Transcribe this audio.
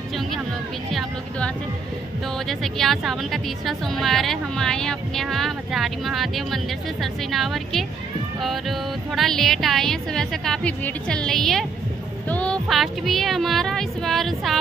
अच्छे होंगे, हम लोग भी अच्छे, आप लोग की दुआ से। तो जैसे कि आज सावन का तीसरा सोमवार है, हम आए हैं अपने यहाँ हजारी महादेव मंदिर से सरसई नावर के, और थोड़ा लेट आए हैं। सुबह से काफ़ी भीड़ चल रही है, तो फास्ट भी है हमारा इस बार।